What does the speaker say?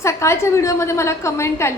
सकाळच्या व्हिडिओमध्ये मला कमेंट आली.